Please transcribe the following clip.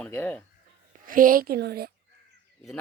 உனக்கு? Fake node. இது.